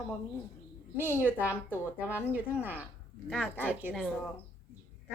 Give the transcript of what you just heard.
บ่มี มีอยู่ตามตัวแต่ว่ามันอยู่ทั้งหน้า 971 972